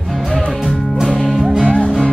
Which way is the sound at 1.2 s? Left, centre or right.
Centre.